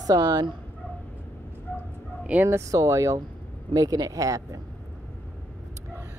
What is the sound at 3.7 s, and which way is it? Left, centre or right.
Speech, right.